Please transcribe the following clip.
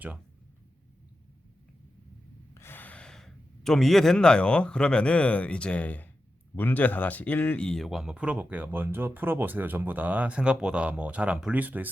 좀 이해됐나요? 그러면은 이제 문제 4-1, 2 요거 한번 풀어볼게요. 먼저 풀어보세요. 전부 다. 생각보다 뭐 잘 안 풀릴 수도.